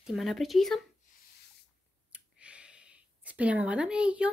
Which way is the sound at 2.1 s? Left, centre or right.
Right.